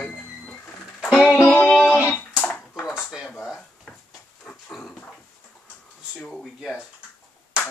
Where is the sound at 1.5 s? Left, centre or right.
Left.